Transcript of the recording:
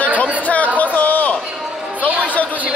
점수차가 커서 submission 조심.